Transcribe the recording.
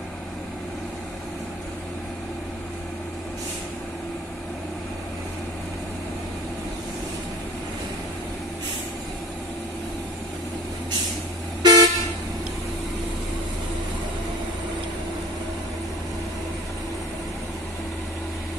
(no speech)